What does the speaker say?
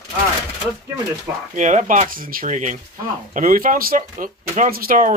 All right, let's give me this box. Yeah, that box is intriguing. Come on. I mean, we found some Star Wars.